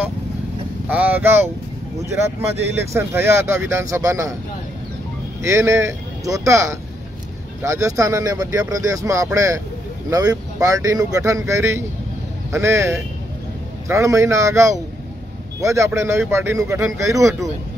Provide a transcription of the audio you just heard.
આ અગાઉ ગુજરાતમાં જે ઇલેક્શન થયા હતા વિધાનસભાના, એને જોતા રાજસ્થાન અને મધ્યપ્રદેશમાં આપણે નવી પાર્ટીનું ગઠન કરી અને 3 મહિના અગાઉ જ આપણે નવી પાર્ટીનું ગઠન કર્યું હતું.